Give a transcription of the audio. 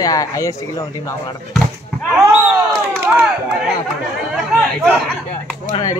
Highest kilo உங்க team நான் அவங்களை அனுப்புறேன்.